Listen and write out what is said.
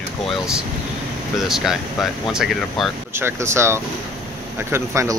New coils for this guy, but once I get it apart, check this out. I couldn't find a